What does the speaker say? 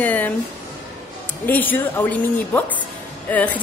Les jeux أو les mini box.